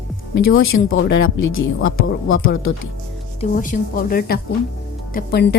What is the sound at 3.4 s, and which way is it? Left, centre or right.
A woman's voice, centre.